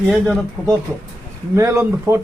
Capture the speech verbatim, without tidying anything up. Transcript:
Age ಅನ್ನೋದು ತೋರಿಸು. ಮೇಲೊಂದು ಫೋಟೋ.